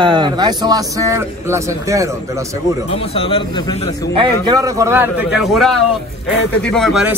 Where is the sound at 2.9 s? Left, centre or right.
Left.